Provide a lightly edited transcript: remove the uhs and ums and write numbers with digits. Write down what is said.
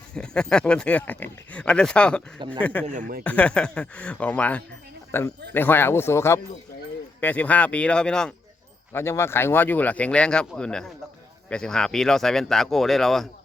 เพิ่นซื้อให้มันจะเศร้า กำนันเพิ่นละเมื่อกี้ ออกมาในห้อยอาวุโสครับ85 ปีแล้วครับพี่น้อง เรายังว่าขายงัวอยู่ล่ะแข็งแรงครับรุ่นน่ะ85 ปีเราใส่แว่นตาโก้ได้เราอะ